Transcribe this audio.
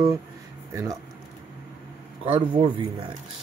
And a Gardevoir VMAX.